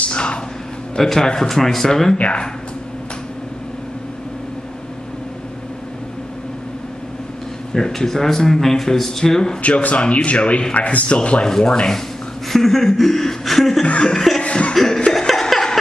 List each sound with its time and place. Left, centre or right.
0.0 s a sound: left
0.9 s speech: centre
2.1 s speech: left
7.7 s speech: centre
9.6 s speech: left
11.4 s sanding: centre
12.4 s speech: centre
13.8 s sanding: left
14.4 s chuckle: left
14.7 s chuckle: centre
15.1 s laughter: centre